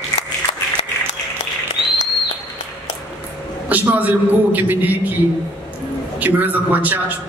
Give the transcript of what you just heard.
Mheshimiwa Waziri Mkuu, kipindi hiki kimeweza kuwa chachu.